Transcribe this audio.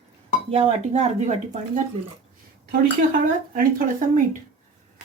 या वाटीनं अर्धी वाटी पाणी घातलेलं आहे. थोडीशी हळद आणि थोडंसं मीठ.